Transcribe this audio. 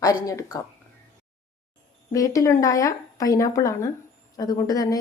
അരിഞ്ഞെടുക്കാം. വീട്ടിലുണ്ടായ പൈനാപ്പിളാണ്, അതുകൊണ്ട് തന്നെ.